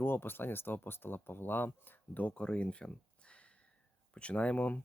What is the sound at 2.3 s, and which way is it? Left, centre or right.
Speech, left.